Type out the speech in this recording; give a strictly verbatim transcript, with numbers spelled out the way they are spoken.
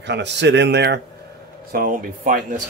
Kind of sit in there so I won't be fighting this.